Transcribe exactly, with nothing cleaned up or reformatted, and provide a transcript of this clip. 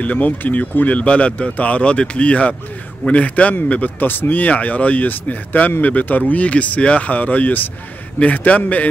اللي ممكن يكون البلد تعرضت ليها، ونهتم بالتصنيع يا ريس، نهتم بترويج السياحة يا ريس، نهتم.